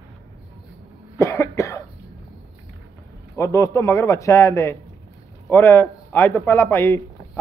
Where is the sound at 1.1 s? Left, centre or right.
Centre.